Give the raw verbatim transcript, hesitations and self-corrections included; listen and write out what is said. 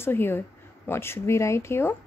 So here, what should we write here?